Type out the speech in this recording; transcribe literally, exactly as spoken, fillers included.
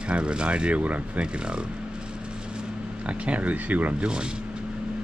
Kind of an idea what I'm thinking of. I can't really see what I'm doing.